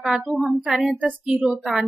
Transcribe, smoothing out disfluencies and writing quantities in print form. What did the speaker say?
हम कर रहे हैं तज़कीर।